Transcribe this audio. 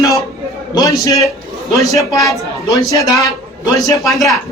200, 205, 210, 215.